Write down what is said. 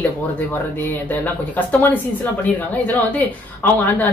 போறது வர்றது இதெல்லாம் கொஞ்சம் கஷ்டமான சீன்ஸ் எல்லாம் பண்ணியிருக்காங்க. இதெல்லாம் வந்து அவங்க அந்த